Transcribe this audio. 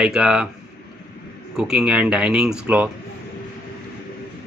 Like a cooking and dining cloth.